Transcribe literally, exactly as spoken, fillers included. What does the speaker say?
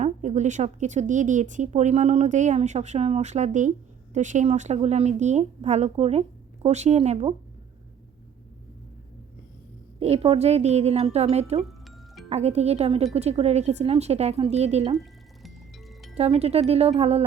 এগুলি সব কিছু দিয়ে দিয়েছি। পরিমাণ অনুযায়ী আমি সবসময় মশলা দিই, তো সেই মশলাগুলো আমি দিয়ে ভালো করে কষিয়ে নেব। এই পর্যায়ে দিয়ে দিলাম টমেটো। আগে থেকে টমেটো কুচি করে রেখেছিলাম, সেটা এখন দিয়ে দিলাম। টমেটোটা দিলেও ভালো।